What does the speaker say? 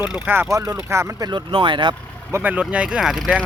รถลูกค้าเพราะรถลูกค้ามันเป็นรถน้อยนะครับบ่แม่นรถใหญ่คือ50แรง